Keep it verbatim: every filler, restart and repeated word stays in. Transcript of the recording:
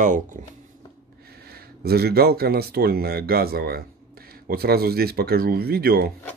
Зажигалка настольная, газовая. Вот сразу здесь покажу в видео.